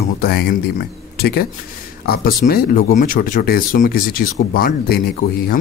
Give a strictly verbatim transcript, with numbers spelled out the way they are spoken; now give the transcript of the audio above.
होता है हिंदी में, ठीक है। आपस में लोगों में छोटे छोटे हिस्सों में किसी चीज़ को बांट देने को ही हम।